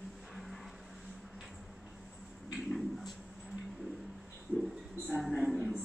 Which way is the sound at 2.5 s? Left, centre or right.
Centre.